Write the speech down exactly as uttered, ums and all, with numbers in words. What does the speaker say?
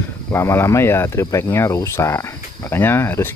Lama-lama ya tripleknya rusak. Makanya harus.